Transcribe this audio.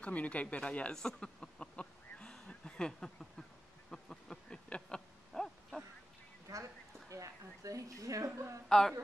Communicate better, yes. Got it? Yeah, I think, yeah.